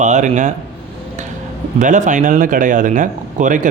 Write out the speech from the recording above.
பாருங்கள். விலை ஃபைனல்னு கிடையாதுங்க, குறைக்க.